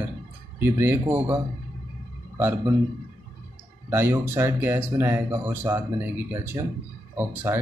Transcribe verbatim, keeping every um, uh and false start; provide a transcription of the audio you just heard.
ये ब्रेक होगा, carbon dioxide gas बनाएगा और साथ बनेगी कैल्शियम ऑक्साइड।